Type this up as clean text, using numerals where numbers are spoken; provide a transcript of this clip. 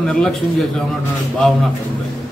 నిర్లక్ష్యం చేసామన్నటువంటి భావన అక్కడ ఉంది.